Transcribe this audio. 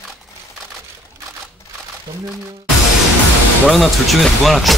너랑 나 둘 중에 누구 하나.